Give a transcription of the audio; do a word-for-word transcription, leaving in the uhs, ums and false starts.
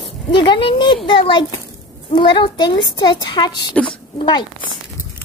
You're gonna need the like little things to attach lights.